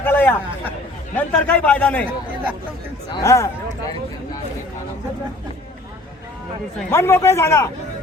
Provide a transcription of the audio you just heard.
या नंतर काही फायदा नाही. हा. मन मोकळे सांगा.